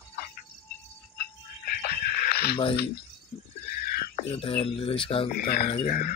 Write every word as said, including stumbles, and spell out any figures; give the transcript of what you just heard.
भाई ये तो रिस्का।